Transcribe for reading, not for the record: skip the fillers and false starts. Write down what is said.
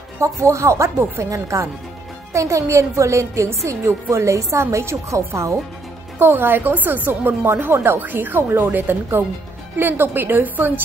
Hoắc Vũ Hạo bắt buộc phải ngăn cản. Tên thanh niên vừa lên tiếng sỉ nhục vừa lấy ra mấy chục khẩu pháo. Cô gái cũng sử dụng một món hồn đạo khí khổng lồ để tấn công, liên tục bị đối phương.